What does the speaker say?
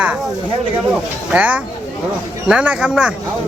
হ্যাঁ, না না, খাম না।